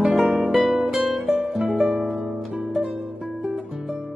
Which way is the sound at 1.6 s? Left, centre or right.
Right.